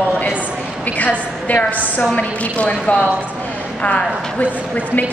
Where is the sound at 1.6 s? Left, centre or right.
Left.